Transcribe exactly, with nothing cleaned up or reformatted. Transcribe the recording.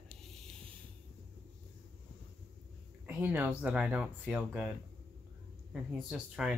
He knows that I don't feel good, and he's just trying.